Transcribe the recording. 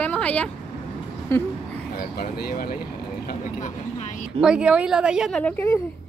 Vemos allá. A ver, ¿para dónde lleva la hija? Déjame aquí. Oye, oí la Dayana lo que dice.